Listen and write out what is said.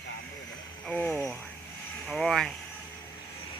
30,000 โอ้ โอ้ย